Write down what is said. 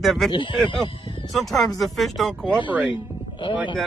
That video. Sometimes the fish don't cooperate like that.